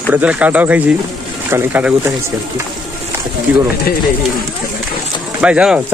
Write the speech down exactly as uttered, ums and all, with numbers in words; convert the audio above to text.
ওটা যারা কাটাও খাইছি, কারণ কাটা গোতা খাইছি আর কি, কি করবো ভাই জানো।